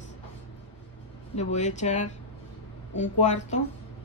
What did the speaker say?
Le voy a echar un cuarto.